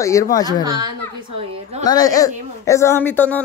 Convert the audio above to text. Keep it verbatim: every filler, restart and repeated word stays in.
Ir, macho. Ajá, no quiso ir. No, no, le, eh, esos ámbitos no.